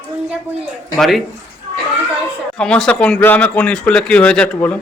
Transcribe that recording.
গুঞ্জা কুইলে। বাড়ি? বাড়ি কলসা। সমস্যা কোন গ্রামে কোন স্কুলে কি হয়েছে একটু বলুন।